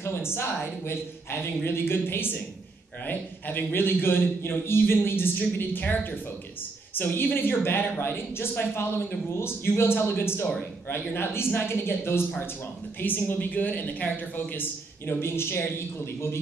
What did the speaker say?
Coincide with having really good pacing, right? Having really good, evenly distributed character focus. So even if you're bad at writing, just by following the rules, you will tell a good story, right? You're not at least not going to get those parts wrong. The pacing will be good, and the character focus, being shared equally will be